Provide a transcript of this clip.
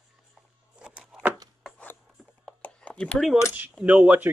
You pretty much know what you're